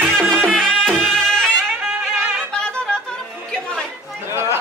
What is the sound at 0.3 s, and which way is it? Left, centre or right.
Music, centre.